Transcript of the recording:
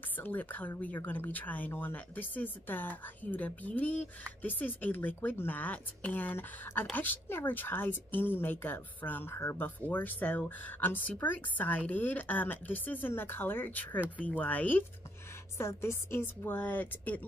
Lip color we are going to be trying on. This is the Huda Beauty. This is a liquid matte, and I've actually never tried any makeup from her before, so I'm super excited. This is in the color Trophy Wife. So this is what it